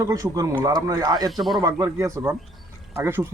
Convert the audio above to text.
সকল সুখের মূল। আর আপনার এর চেয়ে বড় ভাগ্য আর কি আছে কোন? আগে সুস্থ।